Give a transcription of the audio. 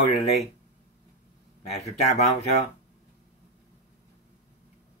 हजुरलाई सुट्टा पाउँछ।